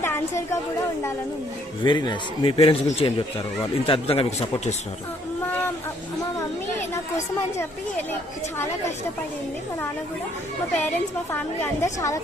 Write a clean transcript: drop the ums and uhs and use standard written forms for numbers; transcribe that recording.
డాన్సర్గా కూడా ఉండాలని ఉంది. Very nice. మీ పేరెంట్స్ గురించి ఏం చెప్తారు? వాళ్ళు ఇంత అద్భుతంగా మీకు సపోర్ట్ చేస్తున్నారు. మా మమ్మీ నా కోసం అని చెప్పి లైక్ చాలా కష్టపడింది. మా నాన్న కూడా, మా పేరెంట్స్, మా ఫ్యామిలీ అందరు చాలా.